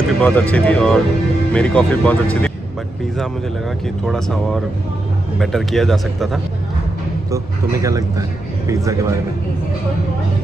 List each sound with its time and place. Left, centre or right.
0.2 s speech: centre
4.0 s speech: centre
7.2 s a man's voice: centre